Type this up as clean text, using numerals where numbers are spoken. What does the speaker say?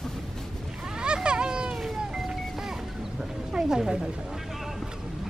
はいはいはいはい。